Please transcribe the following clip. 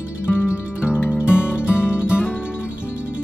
(no speech)